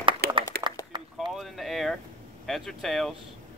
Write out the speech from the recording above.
Well done. To call it in the air, heads or tails.